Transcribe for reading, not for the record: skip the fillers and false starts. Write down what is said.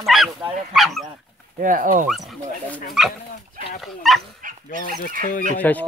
Yeah, oh. យកឈើយក។